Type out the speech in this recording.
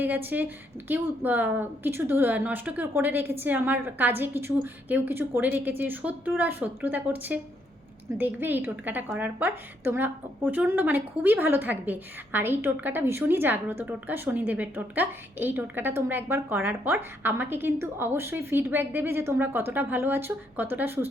গেছে, কেউ কিছু নষ্ট কেউ করে রেখেছে আমার কাজে, কেউ কিছু করে রেখেছে, শত্রুরা শত্রুতা করছে। দেখবে এই টোটকাটা করার পর তোমরা প্রচণ্ড মানে খুবই ভালো থাকবে। আর এই টোটকাটা ভীষণই জাগ্রত টোটকা, শনিদেবের টোটকা। এই টোটকাটা তোমরা একবার করার পর আমাকে কিন্তু অবশ্যই ফিডব্যাক দেবে যে তোমরা কতটা ভালো আছো, কতটা সুস্থ।